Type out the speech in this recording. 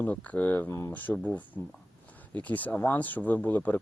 Щоб був якийсь аванс, щоб ви були.